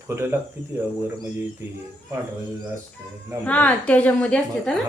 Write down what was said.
फुलं लागते ती वर, म्हणजे ते पांढरं असतं. हा, त्याच्यामध्ये असते ना.